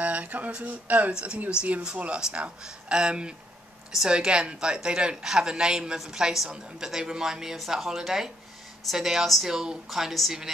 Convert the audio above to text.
I can't remember if it was, oh, I think it was the year before last now. So again, like, they don't have a name of a place on them, but they remind me of that holiday. So they are still kind of souvenirs.